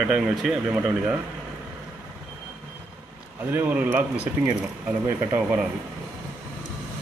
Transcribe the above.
கரெக்டாக இங்கே வச்சு அப்படியே மாட்ட வேண்டியதான். அதுலேயே ஒரு லாக் செட்டிங் இருக்கும், அதில் போய் கரெக்டாக உட்காரும் அது.